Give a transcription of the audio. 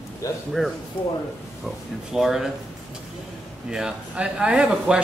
Yes? Where? Florida. In Florida? Yeah. I have a question.